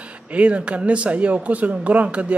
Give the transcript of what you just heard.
Ciidanka NISA iyagoo ku sugan garoonka.